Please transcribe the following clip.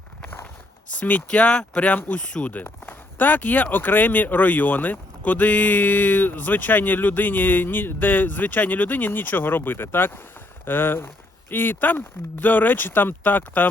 Сміття прям усюди. Так, є окремі райони, де звичайній людині нічого робити. Так? І там, до речі, там так, там.